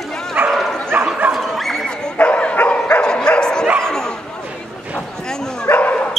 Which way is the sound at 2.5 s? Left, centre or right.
Left.